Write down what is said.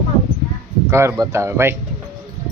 ઘર બતાવે ભાઈ.